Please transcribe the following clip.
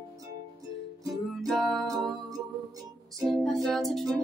Who knows? I felt it from